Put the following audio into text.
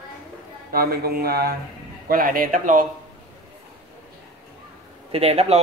Rồi mình cùng quay lại đèn tắp lô. Thì đèn tắp lô.